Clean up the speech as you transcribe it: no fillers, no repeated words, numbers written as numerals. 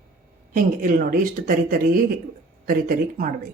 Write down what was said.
ಹಿಂಗೆ ಇಲ್ಲಿ ನೋಡಿ, ಇಷ್ಟು ತರಿ ತರಿ ತರಿ ತರಿ ಮಾಡಬೇಕು.